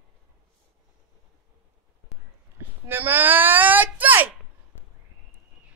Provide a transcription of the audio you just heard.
Nummer 2.